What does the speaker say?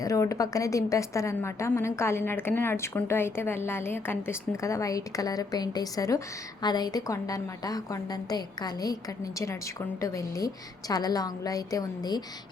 Road పక్కనే దింపేస్తారనమాట. మనం కాలినడకనే నడుచుకుంటూ అయితే వెళ్ళాలి. కనిపిస్తుంది కదా, white colour paint వేశారు, అదైతే కొండ అనమాట. ఆ కొండ అంతా ఎక్కాలి ఇక్కడ నుంచి నడుచుకుంటూ వెళ్ళి. చాలా లాంగ్లో అయితే ఉంది.